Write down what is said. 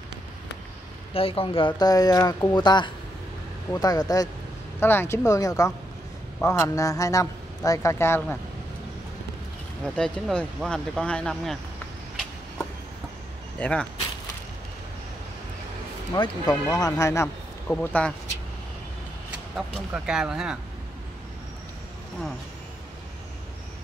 Đây con GT Kubota, Kubota GT Thái Lan 90 nha bà con. Bảo hành 2 năm. Đây KK luôn nè. GT 90 bảo hành cho con 2 năm nha. Đẹp ha. Mới trong thùng bảo hành 2 năm, Kubota. Tóc giống KK luôn ha.